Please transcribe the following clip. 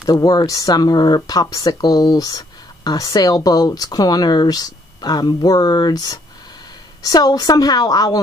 The word summer, popsicles, sailboats, corners, words. So somehow I will